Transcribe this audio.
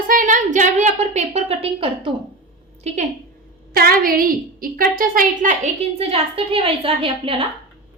कसं आहे ना, ज्यावेळी आपण पेपर कटिंग करतो, ठीक आहे, त्यावेळी इकडच्या साईडला 1 इंच जास्त ठेवायचं आहे आपल्याला.